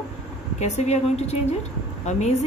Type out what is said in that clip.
कैसे we are going to change it? Amazing.